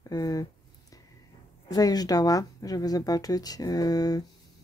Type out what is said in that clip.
zajeżdżała, żeby zobaczyć.